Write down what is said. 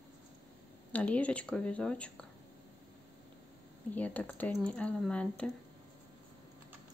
На ліжечко, візочок. Є тактильні елементи.